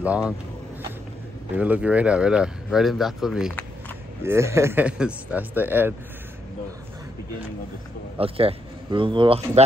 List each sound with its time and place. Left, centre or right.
1.6 s speech: centre
8.2 s speech: centre